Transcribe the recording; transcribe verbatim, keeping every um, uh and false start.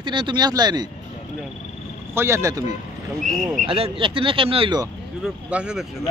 Accident তুমি আসলাই নি? কই আসলে তুমি? আচ্ছা, অ্যাক্সিডেন্ট কেমনে হইলো? বাসে দেখছে।